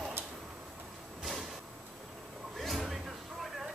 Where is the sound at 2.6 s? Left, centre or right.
Centre.